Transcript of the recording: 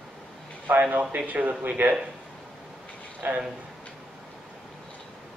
final picture that we get. And